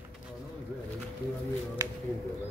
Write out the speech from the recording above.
Vanonzwa here mutungamiri vakapindwa.